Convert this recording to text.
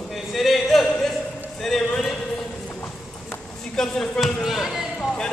Okay, say that, look, this, say they running. She comes to the front of the line.